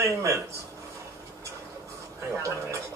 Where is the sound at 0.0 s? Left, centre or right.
Right.